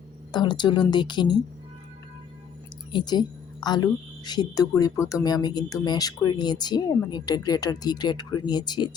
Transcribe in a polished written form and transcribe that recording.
তাহলে চলুন দেখে নিই। এই যে আলু সিদ্ধ করে প্রথমে আমি কিন্তু ম্যাশ করে নিয়েছি, মানে একটা গ্রেটার দিয়ে গ্রেট করে নিয়েছি।